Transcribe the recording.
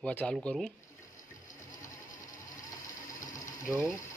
હવે ચાલુ કરું. જો.